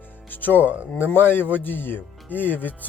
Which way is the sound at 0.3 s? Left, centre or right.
Left.